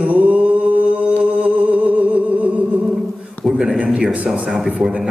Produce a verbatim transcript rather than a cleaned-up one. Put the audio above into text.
Oh, we're gonna empty ourselves out before the